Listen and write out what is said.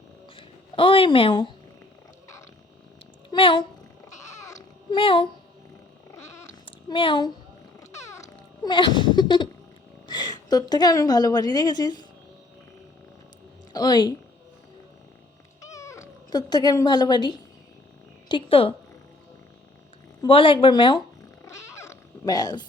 ওই ম্যাও ম্যাও ম্যাও ম্যাও ম্যাও। তোর থেকে আমি ভালো পারি, দেখেছিস? ওই তোর থেকে আমি ভালো পারি, ঠিক তো? বল একবার ম্যাও। ব্যাস।